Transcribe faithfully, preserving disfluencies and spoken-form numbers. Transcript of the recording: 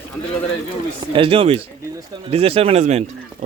S D office, disaster management.